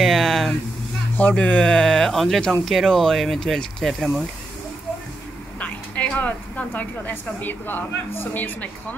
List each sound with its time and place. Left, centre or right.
0.0 s a sound: centre
1.3 s speech: centre
5.6 s speech: left
8.3 s a woman's voice: left